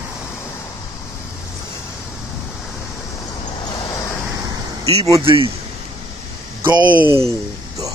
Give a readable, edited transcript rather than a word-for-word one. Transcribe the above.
Even the gold.